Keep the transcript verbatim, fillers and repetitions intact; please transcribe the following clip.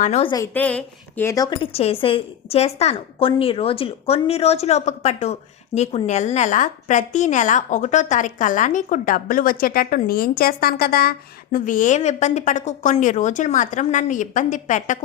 మనోజ్ అయితే ఏదో ఒకటి చేసే చేస్తాను, కొన్ని రోజులు కొన్ని రోజులు ఓపిక పట్టు, నీకు నెల నెల ప్రతి నెల ఒకటో తారీఖు కల్లా నీకు డబ్బులు వచ్చేటట్టు నేను చేస్తాను కదా, నువ్వేం ఇబ్బంది పడకు, కొన్ని రోజులు మాత్రం నన్ను ఇబ్బంది పెట్టకు.